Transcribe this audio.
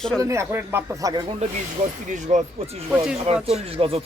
এখন মাপটা থাকে কোনটা 20 গজ, 30 গজ, 25 গজ, আবার 40 গজও।